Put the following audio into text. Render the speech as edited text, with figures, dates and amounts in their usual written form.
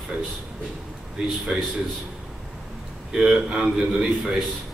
Face. These faces here and the underneath face.